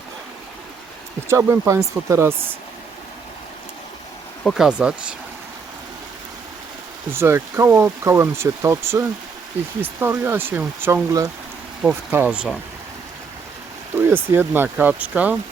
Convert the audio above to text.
I chciałbym Państwu teraz pokazać, że koło kołem się toczy i historia się ciągle powtarza. Tu jest jedna kaczka.